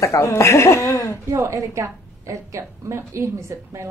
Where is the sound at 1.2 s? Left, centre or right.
Right.